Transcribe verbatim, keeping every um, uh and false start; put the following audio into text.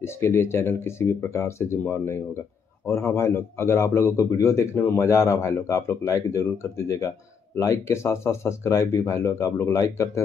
इसके लिए चैनल किसी भी प्रकार से जिम्मेवार नहीं होगा। और हाँ भाई लोग, अगर आप लोगों को वीडियो देखने में मज़ा आ रहा है भाई लोग, आप लोग लाइक ज़रूर कर दीजिएगा। लाइक के साथ साथ सब्सक्राइब भी भाई लोग, आप लोग लाइक करते हैं।